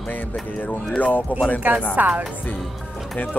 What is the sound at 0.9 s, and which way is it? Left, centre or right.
Speech, left.